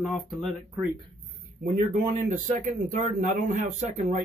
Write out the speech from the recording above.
Off to let it creep. When you're going into second and third, and I don't have second right.